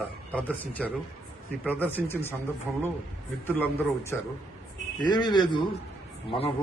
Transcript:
ప్రదర్శించారు. ఈ ప్రదర్శించిన సందర్భంలో మిత్రులందరూ వచ్చారు. ఏమీ లేదు, మన.